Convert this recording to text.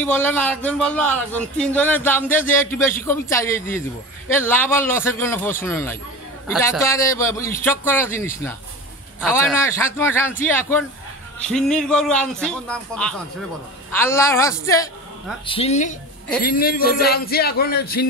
বললেন, আরেকজন বললো, আরেকজন, তিনজনের দাম দিয়ে যে একটু বেশি কমি চাইয়ে দিয়ে দিব। এর লাভ আর লসের কোনো প্রশ্ন নাই। এটা তো আর স্টক করা জিনিস না। খাওয়া না 7 মাস আনছি, এখন সিন্নির গরু আনছি আল্লাহর হস্তে, সিন্নির গরু আনছি এখন।